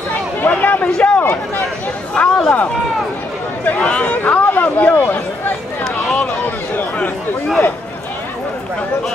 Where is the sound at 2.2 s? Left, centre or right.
Left.